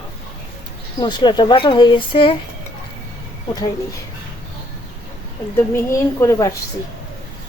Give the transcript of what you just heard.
মশলাটা বাটা হয়ে গেছে, উঠাইনি, একদম মিহিন করে বাটছি।